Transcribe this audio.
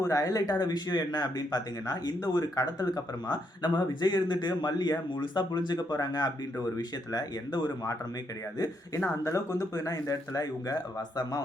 ஒரு ஹைலைட்டான விஷயம் என்ன அப்படின்னு பார்த்தீங்கன்னா, இந்த ஒரு கடத்தலுக்கு அப்புறமா நம்ம விஜய் இருந்துட்டு மல்லியை முழுசா புரிஞ்சுக்க போறாங்க அப்படின்ற ஒரு விஷயத்துல எந்த ஒரு மாற்றமே கிடையாது. ஏன்னா அந்த அளவுக்கு வந்து பார்த்தீங்கன்னா இந்த இடத்துல இவங்க வசமா.